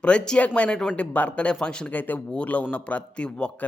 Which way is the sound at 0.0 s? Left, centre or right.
Left.